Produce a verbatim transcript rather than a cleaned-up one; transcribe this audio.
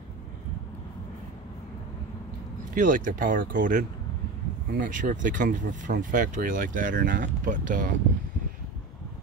I feel like they're powder coated. I'm not sure if they come from factory like that or not, but uh,